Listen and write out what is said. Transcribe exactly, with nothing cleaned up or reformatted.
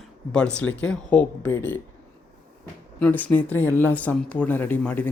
ಬಳಸಲಿಕ್ಕೆ ಹೋಗಬೇಡಿ. ನೋಡಿ ಸ್ನೇಹಿತರೆ, ಎಲ್ಲ ಸಂಪೂರ್ಣ ರೆಡಿ ಮಾಡಿದ್ದೀನಿ.